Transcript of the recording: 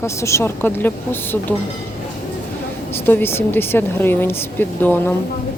Сушарка для посуду 180 гривень з піддоном.